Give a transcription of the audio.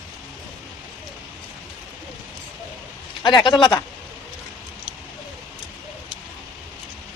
Ada ka lata.